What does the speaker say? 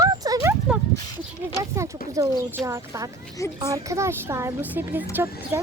Evet bak. Bu sürpriz gerçekten çok güzel olacak bak. Arkadaşlar, bu sürpriz çok güzel.